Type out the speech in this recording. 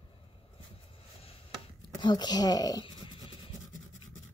Okay.